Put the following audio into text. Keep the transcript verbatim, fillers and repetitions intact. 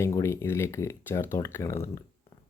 കൂടി ഇതിലേക്ക് ചേർത്ത് കൊടുക്കേണ്ടതുണ്ട്.